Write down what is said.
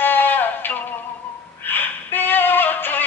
Biar waktu.